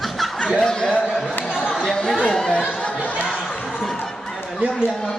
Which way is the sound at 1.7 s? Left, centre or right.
Centre.